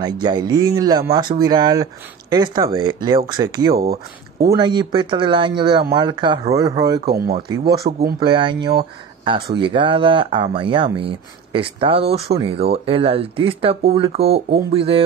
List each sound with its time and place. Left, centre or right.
0.0 s speech: centre
3.7 s speech: right
4.5 s speech: centre
7.1 s speech: right
8.2 s speech: centre